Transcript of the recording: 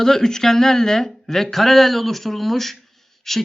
Üçgenlerle ve karelerle oluşturulmuş.